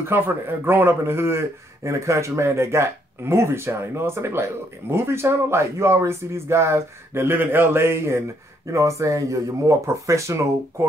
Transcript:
Come from growing up in the hood in the country, man, that got movie channel. You know what I'm saying? They be like, oh, movie channel? Like, you already see these guys that live in LA and, you know what I'm saying, you're more professional, quote.